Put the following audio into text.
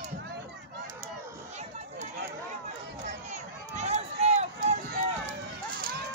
First L, first L.